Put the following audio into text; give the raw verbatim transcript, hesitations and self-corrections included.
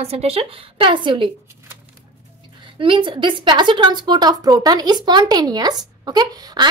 Concentration passively. Means this passive transport of proton is spontaneous, okay.